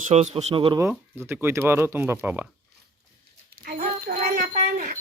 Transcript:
সহজ প্রশ্ন করব, যদি কইতে পারো তোমরা পাবা।